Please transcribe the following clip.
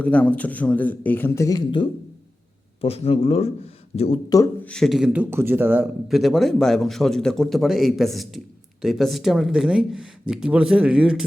কিন্তু আমাদের ছোটো সময়দের এইখান থেকে কিন্তু প্রশ্নগুলোর যে উত্তর সেটি কিন্তু খুঁজে তারা পেতে পারে বা এবং সহযোগিতা করতে পারে এই প্যাসেজটি। তো এই প্যাসেজটি আমরা একটু দেখে নেই যে কী বলেছে। রিড।